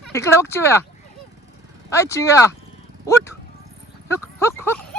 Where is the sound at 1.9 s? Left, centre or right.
Centre.